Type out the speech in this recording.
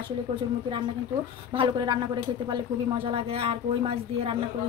আসলে কচুরমুখী রান্না কিন্তু ভালো করে রান্না করে খেতে পারলে খুবই মজা লাগে। আর কই মাছ দিয়ে রান্না করে।